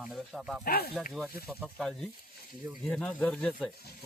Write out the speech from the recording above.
म्हणण्यापेक्षा आता आपण आपल्या जीवाची स्वतःच काळजी घेणं गरजेचं आहे.